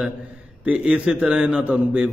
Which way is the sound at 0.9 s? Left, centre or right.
Centre.